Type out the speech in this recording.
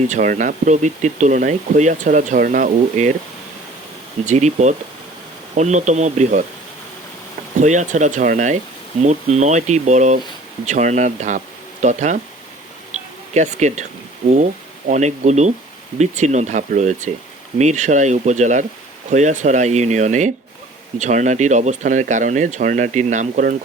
ঝর্ণা প্রভৃতির তুলনায় খৈয়াছড়া ঝর্ণা ও এর ঝিরিপথ অন্যতম বৃহৎ। খৈয়াছড়া ঝর্ণায় মোট ৯টি বড় ঝর্ণার ধাপ তথা ক্যাসকেড ও অনেকগুলো বিচ্ছিন্ন ধাপ রয়েছে। মিরসরাই উপজেলার খৈয়াছড়া ইউনিয়নে ঝর্ণাটির অবস্থানের কারণে ঝর্ণাটির নামকরণ।